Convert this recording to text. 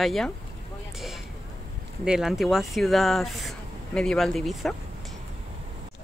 De la antigua ciudad medieval de Ibiza.